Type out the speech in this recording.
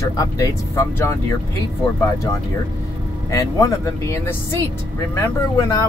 Updates from John Deere, paid for by John Deere, and one of them being the seat. Remember when I